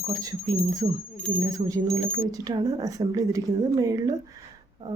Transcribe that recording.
കുറച്ച് പിൻസും പിന്നെ സൂചി നൂലൊക്കെ വെച്ചിട്ടാണ് അസംബിൾ ചെയ്തിരിക്കുന്നത്. മേളിൽ.